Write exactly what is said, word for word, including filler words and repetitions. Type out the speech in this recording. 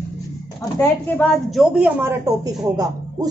अब दैट के बाद जो भी हमारा टॉपिक होगा उस।